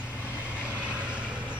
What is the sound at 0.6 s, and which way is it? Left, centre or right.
Vehicle, right.